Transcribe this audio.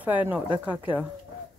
Find out the cock here.